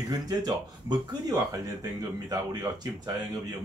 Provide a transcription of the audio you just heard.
근재죠. 먹거리와 관련된 겁니다. 우리가 지금 자영업이.